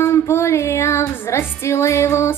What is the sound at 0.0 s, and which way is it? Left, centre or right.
Music, left.